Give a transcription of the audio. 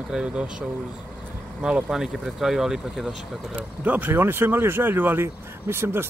Na kraju došao uz malo panike pred kraju, ali ipak je došao kako treba. Dobro, i oni su imali želju, ali mislim da